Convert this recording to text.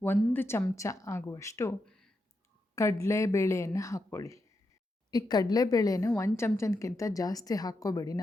1 ಚಮಚ ಆಗುವಷ್ಟು ಕಡಲೆಬೇಳೆಯನ್ನು ಹಾಕ್ಕೊಳ್ಳಿ. ಈ ಕಡಲೆಬೇಳೆಯನ್ನು 1 ಚಮಚಕ್ಕಿಂತ ಜಾಸ್ತಿ ಹಾಕ್ಕೋಬೇಡಿ.